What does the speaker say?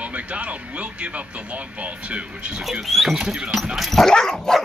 Well, McDonald will give up the long ball, too, which is a good thing. He's given up 9.